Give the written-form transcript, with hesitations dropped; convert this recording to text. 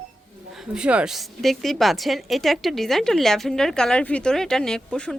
Viewers দেখতেই পাচ্ছেন এটা একটা ডিজাইন, এটা ল্যাভেন্ডার কালার ভিতরে, এটা নেক পোর্শন।